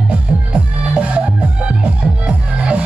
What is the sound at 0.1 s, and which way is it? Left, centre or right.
Music, right.